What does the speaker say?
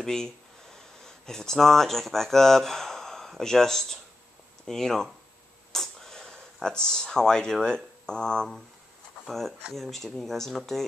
To be. If it's not, jack it back up, adjust, and you know, that's how I do it. But yeah, I'm just giving you guys an update.